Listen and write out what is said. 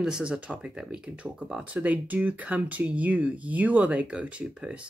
This is a topic that we can talk about. So they do come to you. You are their go-to person.